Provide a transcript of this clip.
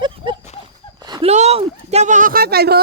ลุง เจ้าว่าค่อยไปเพิ่